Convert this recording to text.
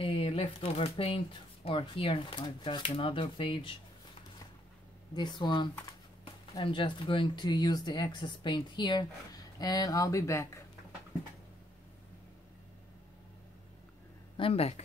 Leftover paint, or here I've got another page, this one. I'm just going to use the excess paint here, and I'll be back. I'm back.